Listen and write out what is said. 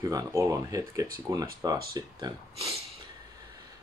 Hyvän olon hetkeksi, kunnes taas sitten.